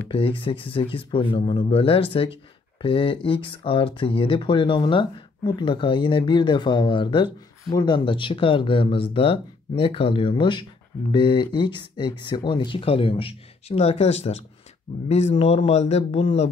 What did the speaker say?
Px eksi 8 polinomunu bölersek px artı 7 polinomuna mutlaka yine bir defa vardır. Buradan da çıkardığımızda ne kalıyormuş? Bx eksi 12 kalıyormuş. Şimdi arkadaşlar biz normalde bununla